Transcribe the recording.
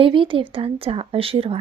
देवी देवतांचा आशीर्वाद.